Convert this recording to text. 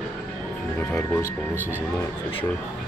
I mean, I've had worse bonuses than that for sure.